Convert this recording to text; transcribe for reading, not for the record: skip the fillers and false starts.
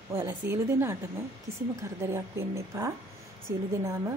ඔයාලා සියලු දෙනාටම කිසිම කරදරයක් වෙන්න එපා. සියලු දෙනාම.